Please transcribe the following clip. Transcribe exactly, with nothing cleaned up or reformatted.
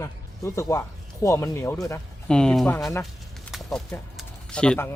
นะรู้สึกว่าขั้วมันเหนียวด้วยนะ อืม คิดว่างั้นนะตบเนี่ย ฉีด ตัง